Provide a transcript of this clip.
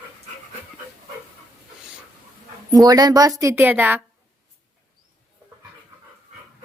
Golden, बस तिथे आता.